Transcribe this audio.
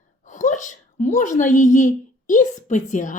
Хоч можна її і спеціально.